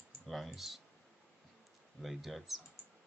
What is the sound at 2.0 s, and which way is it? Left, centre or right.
Speech, centre.